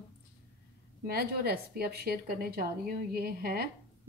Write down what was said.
मैं जो रेसिपी अब शेयर करने जा रही हूँ ये है।